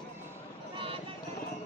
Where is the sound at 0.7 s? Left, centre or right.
Centre.